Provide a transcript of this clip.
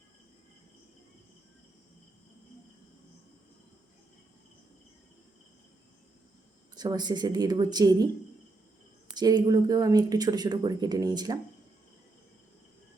সবার শেষে দিয়ে দেবো চেরি। চেরিগুলোকেও আমি একটু ছোটো ছোটো করে কেটে নিয়েছিলাম।